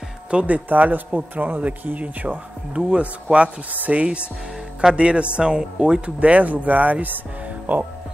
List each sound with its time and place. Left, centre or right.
0.3 s speech: right
0.7 s speech: right
3.7 s speech: right
4.0 s a man's voice: right
6.0 s speech: right